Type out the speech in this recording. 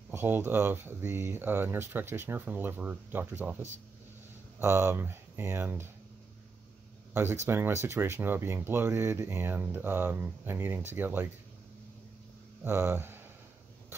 A hold of the nurse practitioner from the liver doctor's office, and I was explaining my situation about being bloated and needing to get like